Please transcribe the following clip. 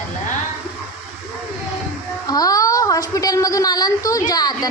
हो, हॉस्पिटलमधून आला ना तू, जा आता.